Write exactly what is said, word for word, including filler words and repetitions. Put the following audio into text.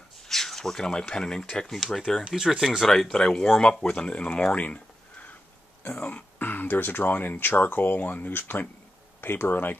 Working on my pen and ink technique right there. These are things that I that I warm up with in, in the morning. Um, there's a drawing in charcoal on newsprint paper, and I